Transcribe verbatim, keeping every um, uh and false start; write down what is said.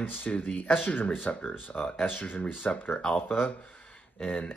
To the estrogen receptors, uh, estrogen receptor alpha and